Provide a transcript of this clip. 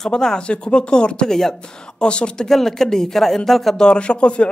Caqabadahaasi kuwa ka hortagaya oo suurtagalna ka dhigi kara in dalka doorasho qof.